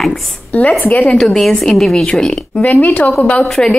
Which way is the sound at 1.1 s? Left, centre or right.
Centre.